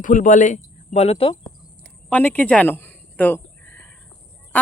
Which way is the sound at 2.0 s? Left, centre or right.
Left.